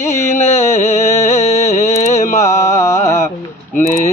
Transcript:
נאמן.